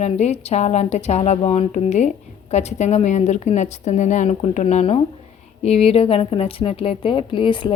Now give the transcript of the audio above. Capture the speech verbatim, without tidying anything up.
చాలా అంటే చాలా బాగుంటుంది. ఖచ్చితంగా మీ అందరికీ నచ్చుతుందని అనుకుంటున్నాను. ఈ వీడియో కనుక నచ్చినట్లయితే ప్లీజ్.